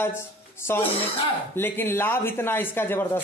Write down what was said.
Song में, लेकिन लाभ इतना इसका जबरदस्त।